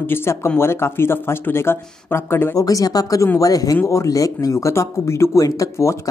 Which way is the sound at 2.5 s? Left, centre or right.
Left.